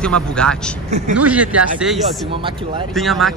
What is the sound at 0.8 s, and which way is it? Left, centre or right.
Speech, centre.